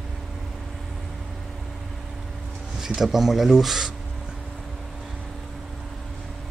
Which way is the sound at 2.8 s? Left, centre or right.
Centre.